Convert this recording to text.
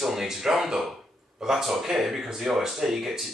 Still needs a ground though, but that's okay because the OSD gets it.